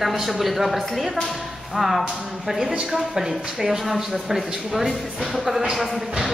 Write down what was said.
Там еще были два браслета, палеточка. Я уже научилась палеточку говорить с тех пор, когда начала смотреть.